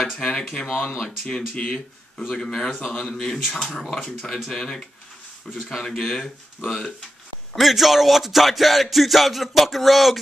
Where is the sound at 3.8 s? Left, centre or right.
Centre.